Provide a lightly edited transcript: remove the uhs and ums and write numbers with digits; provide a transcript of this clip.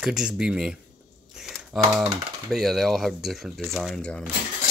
Could just be me. But yeah, they all have different designs on them.